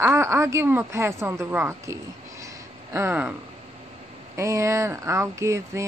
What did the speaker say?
I'll give them a pass on the Rocky. And I'll give them.